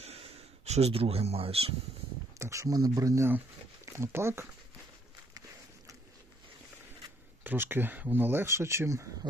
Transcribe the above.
Щось друге маєш. Так що в мене броня отак. Трошки вона легша, ніж.